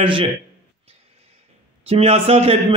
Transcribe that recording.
Enerji. Kimyasal tepkime.